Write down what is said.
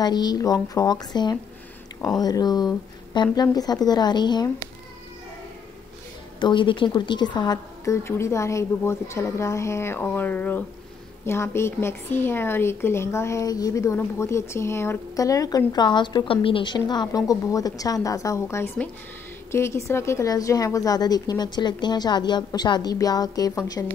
सारी long frocks हैं और पेम्पलम के साथ अगर आ रही हैं तो ये देखें कुर्ती के साथ चूड़ीदार है, ये भी बहुत अच्छा लग रहा है। और यहाँ पे एक मैक्सी है और एक लहंगा है, ये भी दोनों बहुत ही अच्छे हैं। और कलर कंट्रास्ट और कम्बिनेशन का आप लोगों को बहुत अच्छा अंदाज़ा होगा इसमें कि किस तरह के कलर्स जो हैं वो ज़्यादा देखने में अच्छे लगते हैं शादी ब्याह के फंक्शन।